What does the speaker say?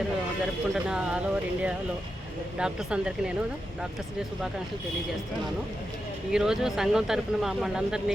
జరుపుకుంటున్న all over ఇండియాలో doctors అందరికీ నేను డాక్టర్స్ డే శుభాకాంక్షలు తెలియజేస్తున్నాను. ఈరోజు సంఘం తరపున మమ్మల్ని అందరినీ.